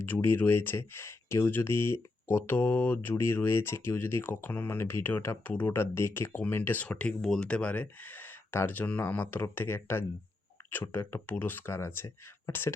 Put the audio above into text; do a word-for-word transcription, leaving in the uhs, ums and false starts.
জুড়ি রয়েছে। কেউ যদি কত জুড়ি রয়েছে, কেউ যদি কখনো মানে ভিডিওটা পুরোটা দেখে কমেন্টে সঠিক বলতে পারে, তার জন্য আমার তরফ থেকে একটা ছোট্ট একটা পুরস্কার আছে। বাট সেটা।